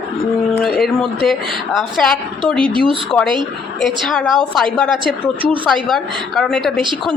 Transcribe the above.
এর মধ্যে ফ্যাট তো রিডিউস করেই, এছাড়াও ফাইবার আছে, প্রচুর ফাইবার, কারণ এটা বেশিক্ষণ।